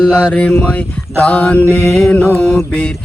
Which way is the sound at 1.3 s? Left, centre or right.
Left.